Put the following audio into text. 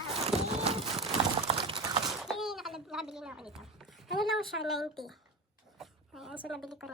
Okay, nakabili na ako nito. Ano lang siya, 90. Ayan, so nabili ko na.